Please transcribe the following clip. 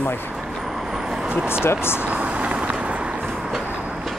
My footsteps.